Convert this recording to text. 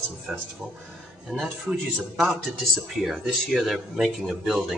Festival, and that Fuji's about to disappear. This year they're making a building.